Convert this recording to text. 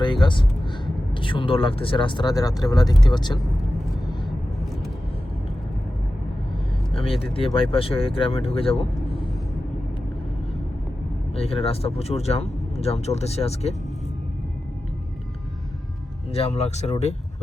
এই গাছ কি সুন্দর লাগতেছে রাস্তাটা রাত্রেবেলা দেখতে পাচ্ছেন। আমি এদিক দিয়ে বাইপাস হয়ে গ্রামে ঢুকে যাব। এখানে রাস্তা প্রচুর জাম জাম চলতেছে আজকে, জাম লাগছে রোডে।